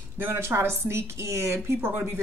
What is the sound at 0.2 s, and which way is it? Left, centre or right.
Speech, right.